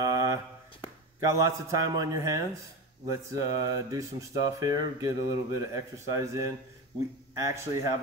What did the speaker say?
Got lots of time on your hands. Let's do some stuff here, get a little bit of exercise in. We actually have